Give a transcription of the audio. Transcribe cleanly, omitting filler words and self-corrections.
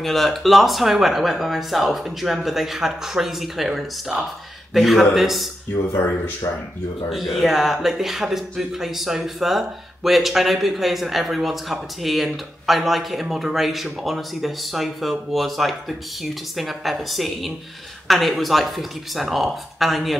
A look. Last time I went by myself, and do you remember they had crazy clearance stuff? They had this... You were very restrained. You were very good. Yeah, like they had this boucle sofa, which I know boucle isn't everyone's cup of tea, and I like it in moderation, but honestly, this sofa was like the cutest thing I've ever seen, and it was like 50% off, and I nearly